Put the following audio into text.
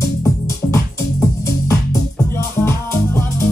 Your heart.